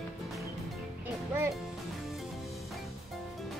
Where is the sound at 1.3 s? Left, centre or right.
Centre.